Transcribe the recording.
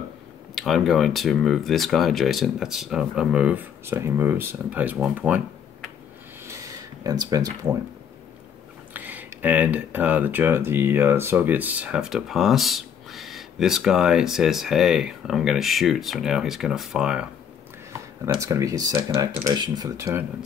I'm going to move this guy adjacent. That's a move. So he moves and pays 1 point and spends a point. And the Soviets have to pass. This guy says, hey, I'm going to shoot. So now he's going to fire. And that's going to be his second activation for the turn. And